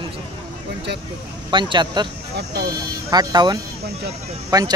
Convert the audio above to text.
75. 75. 58. 58. 75.